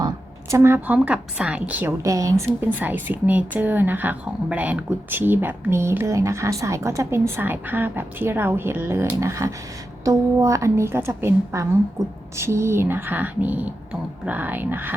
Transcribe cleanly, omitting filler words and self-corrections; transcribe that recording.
จะมาพร้อมกับสายเขียวแดง ซึ่งเป็นสาย signature นะคะของแบรนด์กุชชี่แบบนี้เลยนะคะ สายก็จะเป็นสายผ้าแบบที่เราเห็นเลยนะคะ ตัวอันนี้ก็จะเป็นปั๊มกุชชี่นะคะ นี่ตรงปลายนะคะ